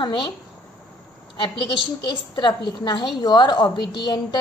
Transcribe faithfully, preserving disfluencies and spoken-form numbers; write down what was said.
हमें एप्लीकेशन के इस तरफ लिखना है, your obedient.